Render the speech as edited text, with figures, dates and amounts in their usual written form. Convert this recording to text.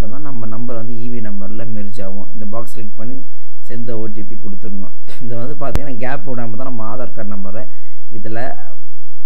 தான் நம்ம நம்பர் வந்து இவி நம்பரில் மெர்ஜ் ஆகும். இந்த பாக்ஸ் கிளிக் பண்ணி சென்ட் ஓடிபி கொடுத்துடணும். இதை வந்து பார்த்திங்கன்னா கேப் விடாமல் தான் நம்ம ஆதார் கார்டு நம்பரை இதில்.